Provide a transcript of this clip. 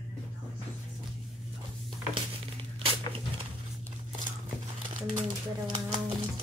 I moved it around.